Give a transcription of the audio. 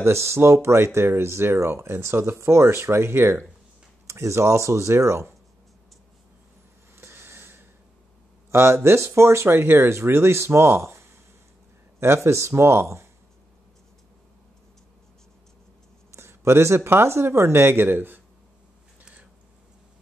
The slope right there is 0. And so the force right here is also 0. This force right here is really small. F is small. But is it positive or negative?